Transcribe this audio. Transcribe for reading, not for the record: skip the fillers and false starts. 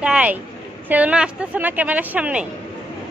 তাই সেজন্য আসতেছে না ক্যামেরার সামনে।